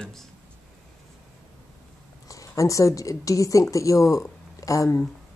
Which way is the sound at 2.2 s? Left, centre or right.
Left.